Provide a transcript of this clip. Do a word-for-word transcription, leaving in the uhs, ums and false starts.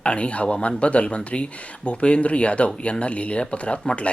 आणि हवामान बदल मंत्री भूपेंद्र यादव यांना लिहिलेल्या पत्रात म्हटलं आहे.